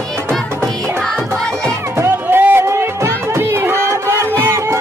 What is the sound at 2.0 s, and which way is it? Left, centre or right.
Music, right.